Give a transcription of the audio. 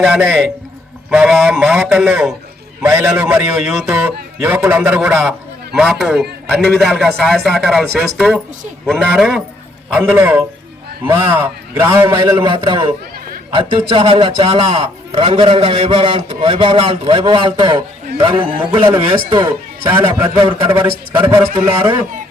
గానే మా మావకన్ను మహిళలు మరియు యూత్ యువకులందరూ కూడా మాకు అన్ని విధాలుగా సహాయ సహకారాలు చేస్తూ ఉన్నారు. అందులో మా గ్రామ మహిళలు మాత్రం అత్యుత్సాహంగా చాలా రంగురంగ వైభవాలతో రంగు ముగ్గులను వేస్తూ చాలా ప్రతిభ కనపరుస్తున్నారు.